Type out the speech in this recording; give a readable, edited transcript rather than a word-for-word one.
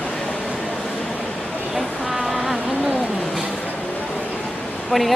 ไปค่ะพ่อหนุ่ม วันนี้